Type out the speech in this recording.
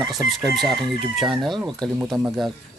Nakasubscribe sa aking YouTube channel, huwag kalimutan mag